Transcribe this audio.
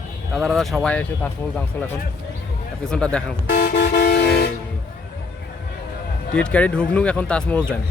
দাদা দাদা সবাই এসে তাজমহল জাংসল এখন। পেছনটা দেখান, টিকিট কাটি ঢুকনুক এখন তাজমহল যান।